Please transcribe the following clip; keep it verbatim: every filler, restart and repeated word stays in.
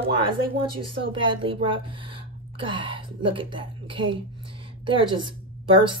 Wands. They want you so bad, Libra. God, look at that, okay? They're just bursting.